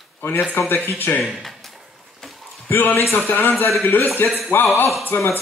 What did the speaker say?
Und jetzt kommt der Keychain. Pyraminx auf der anderen Seite gelöst. Jetzt, wow, auch 2x2.